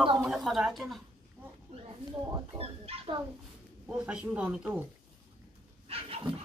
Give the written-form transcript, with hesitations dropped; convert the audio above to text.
Ủa, phải xin bò mình tu.